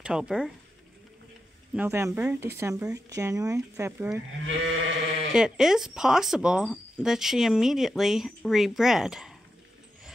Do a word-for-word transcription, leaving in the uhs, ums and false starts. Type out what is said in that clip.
October, November, December, January, February. It is possible that she immediately rebred.